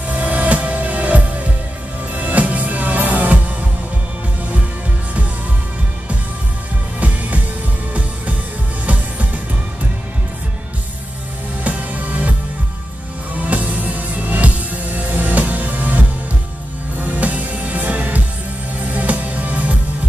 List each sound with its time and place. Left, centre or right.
0.1 s music: right
7.0 s music: right
8.8 s music: right
11.6 s music: right
13.4 s music: right